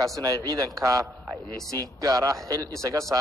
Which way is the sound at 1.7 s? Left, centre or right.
Right.